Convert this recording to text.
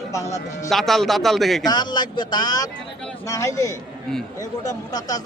বাংলাদেশ। দাতাল দাতাল দেখে কিন্তু। দাঁত লাগবে, দাঁত না হইলে এ গোটা মোটা তাজা।